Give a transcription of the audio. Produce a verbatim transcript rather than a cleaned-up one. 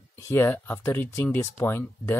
Here, after reaching this point, the